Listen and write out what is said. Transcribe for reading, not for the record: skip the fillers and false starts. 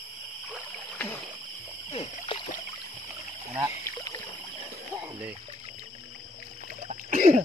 Ana. Le.